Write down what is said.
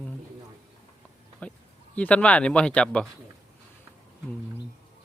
อีธันวานี่บ่ให้จับบ่